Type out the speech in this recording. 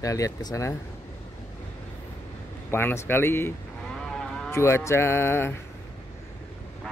Kita lihat ke sana. Panas sekali cuaca.